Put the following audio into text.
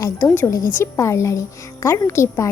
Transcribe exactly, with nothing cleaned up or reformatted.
একদম চলে গেছি পার্লারে, কারণ কি।